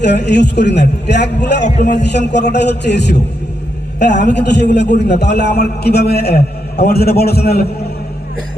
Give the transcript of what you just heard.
Use করি না। ট্যাগগুলো optimisation করাটাই হচ্ছে এসইও। হ্যাঁ, আমি কিন্তু সেগুলো করি না। তাহলে আমার কিভাবে আমার যেটা বড় চ্যানেল।